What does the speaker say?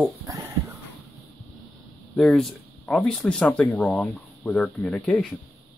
There's obviously something wrong with our communication.